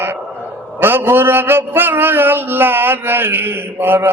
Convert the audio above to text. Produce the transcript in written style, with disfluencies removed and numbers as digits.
Gafur Gaffar Allah Rahim.